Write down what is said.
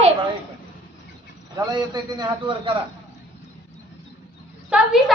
ज्याला येतंय त्याने हात वर करा. 26.